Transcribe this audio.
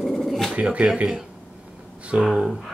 Okay. So.